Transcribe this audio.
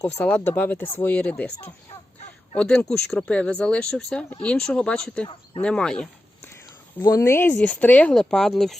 В салат додати свої редиски. Один кущ кропиви залишився, іншого, бачите, немає. Вони зістригли, падли.